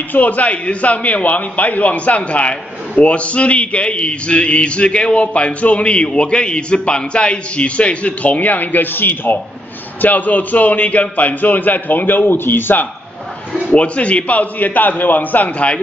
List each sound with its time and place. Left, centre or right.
0.1 s a man's voice: left
13.7 s a man's voice: left